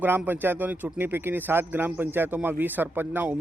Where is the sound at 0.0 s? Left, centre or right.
Right.